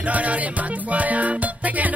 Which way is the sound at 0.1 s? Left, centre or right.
Right.